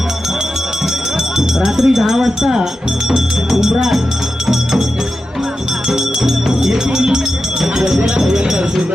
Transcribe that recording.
रात्री 10 वाजता उमराठ येथील.